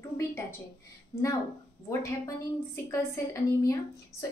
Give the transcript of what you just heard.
To beta chain. Now what happen in sickle cell anemia? So